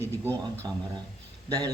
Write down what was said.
Digong ang Kamara. Dahil